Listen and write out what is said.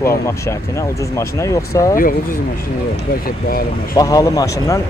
Almaq şərti ilə ucuz maşına yoxsa? Yox, ucuz maşın yox, bəlkə bahalı maşın. Bahalı maşından.